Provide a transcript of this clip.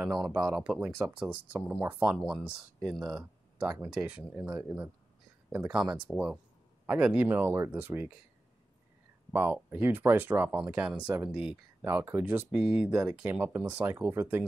Known about. I'll put links up to some of the more fun ones in the documentation, in the comments below. I got an email alert this week about a huge price drop on the Canon 7D. Now, it could just be that it came up in the cycle for things.